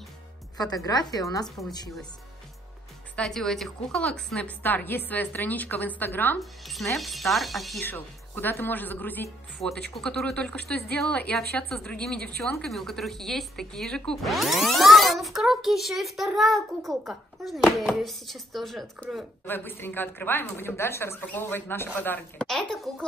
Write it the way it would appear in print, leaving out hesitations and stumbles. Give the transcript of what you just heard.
Фотография у нас получилась. Кстати, у этих куколок Snapstar есть своя страничка в Instagram Snapstar Official, куда ты можешь загрузить фоточку, которую только что сделала, и общаться с другими девчонками, у которых есть такие же куклы. Мама, ну в коробке еще и вторая куколка. Можно я ее сейчас тоже открою? Давай быстренько открываем и будем дальше распаковывать наши подарки. Эта кукла.